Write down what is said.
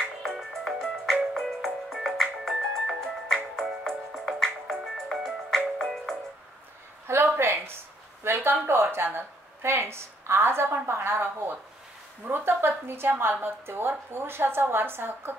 Hello friends, welcome to our channel. Friends, आज आपण पाहणार आहोत मृत पत्नीच्या मालमत्तेवर पुरुषाचा वारसा हक्क.